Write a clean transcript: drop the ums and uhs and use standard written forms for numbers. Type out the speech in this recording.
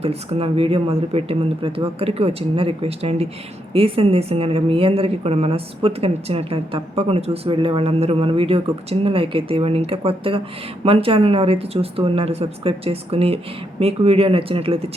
తెలుసుకుందాం. వీడియో మొదలుపెట్టే ముందు ప్రతి ఒక్కరికి ఒక చిన్న రిక్వెస్ట్ అండి. ఈ సందేశం కనుక మీ అందరికీ కూడా మనస్ఫూర్తిగా నచ్చినట్లయితే తప్పకుండా చూసి వెళ్ళే వాళ్ళందరూ మన వీడియోకి ఒక చిన్న లైక్ అయితే ఇవ్వండి. ఇంకా కొత్తగా మన ఛానల్ ఎవరైతే చూస్తూ ఉన్నారో సబ్స్క్రైబ్ చేసుకుని మీకు వీడియో నచ్చినట్లయితే.